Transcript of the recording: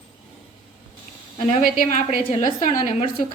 અને હવે તેમાં આપણે જે લસણ અને મરચું.